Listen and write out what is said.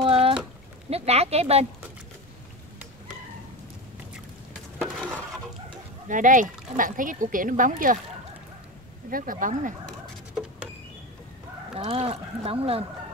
Nước đá kế bên. Rồi đây, các bạn thấy cái củ kiệu nó bóng chưa? Rất là bóng nè. Đó, nó bóng lên.